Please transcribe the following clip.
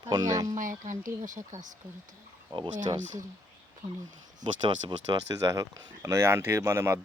Phone নেই। আম্মা এক আন্টির বাসায় কাজ করে তো। ও, বুঝতে পারছি। আন্টির ফোনে দেখেছি। বুঝতে পারছি, বুঝতে পারছি। যাই হোক, মানে ওই আন্টির মানে মাধ্যমে।